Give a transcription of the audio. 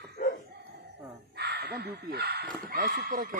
அதான் பியூட்டியே. நான் சூப்பராக.